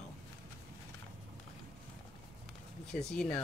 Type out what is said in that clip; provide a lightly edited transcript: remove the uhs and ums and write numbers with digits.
Because, you know,